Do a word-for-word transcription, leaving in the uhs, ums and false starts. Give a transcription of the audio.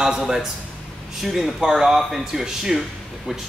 Nozzle that's shooting the part off into a chute, which